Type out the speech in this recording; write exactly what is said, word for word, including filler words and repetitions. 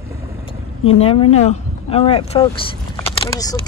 You never know. All right, folks, we're just looking.